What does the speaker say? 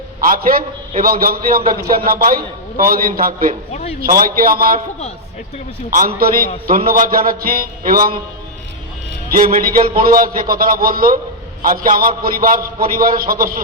আছেন এবং যতদিন আমরা বিচার না পাই ততদিন থাকবেন। সবাইকে আমার আন্তরিক ধন্যবাদ জানাচ্ছি। এবং যে মেডিকেল পড়ুয়া যে কথাটা বললো, আজকে আমার পরিবারের সদস্য।